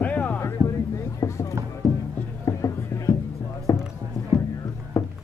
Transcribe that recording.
Everybody, thank you so much.